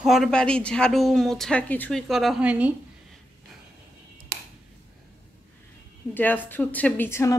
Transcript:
ঘর বাড়ি ঝাড়ু মোছা কিছুই করা হয়নি, জাস্ট হচ্ছে বিছানা।